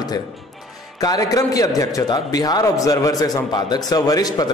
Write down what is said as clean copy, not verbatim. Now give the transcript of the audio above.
थे। कार्यक्रम की अध्यक्षता बिहार ऑब्जर्वर से संपादक सह वरिष्ठ।